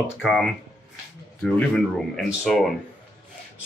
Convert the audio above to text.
Come to living room and so on.